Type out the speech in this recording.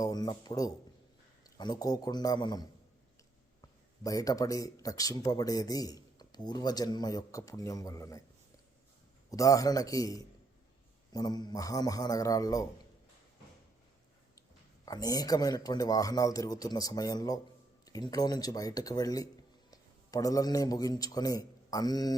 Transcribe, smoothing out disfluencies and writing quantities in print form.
ఉన్నప్పుడు అనుకోకుండా మనం బయటపడి రక్షింపబడేది పూర్వజన్మ యొక్క పుణ్యం వల్లనే. ఉదాహరణకి మనం మహామహానగరాల్లో అనేకమైనటువంటి వాహనాలు తిరుగుతున్న సమయంలో ఇంట్లో నుంచి బయటకు వెళ్ళి పనులన్నీ ముగించుకొని.